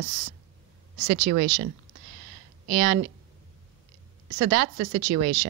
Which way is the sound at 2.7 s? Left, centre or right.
Right.